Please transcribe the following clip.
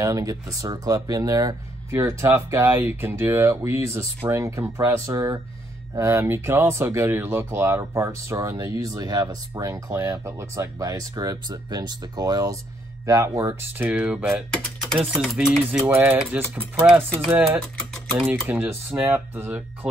Down and get the circlip in there. If you're a tough guy, you can do it. We use a spring compressor. You can also go to your local auto parts store and they usually have a spring clamp. It looks like vice grips that pinch the coils. That works too, but this is the easy way. It just compresses it. Then you can just snap the